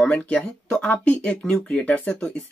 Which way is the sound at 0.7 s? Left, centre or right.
Left.